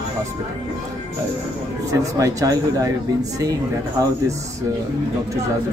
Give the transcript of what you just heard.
Hospital. Since my childhood, I have been seeing that how this Dr. Jadoo.